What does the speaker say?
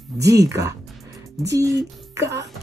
G か。G か。